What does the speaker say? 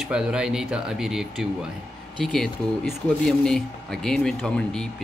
Pylori नहीं था, अभी रिएक्टिव हुआ है, ठीक है। तो इसको अभी हमने again vitamin D.